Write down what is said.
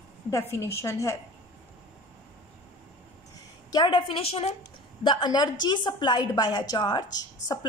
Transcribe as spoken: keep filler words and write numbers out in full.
Definition है। क्या definition है? The energy supplied by a charge.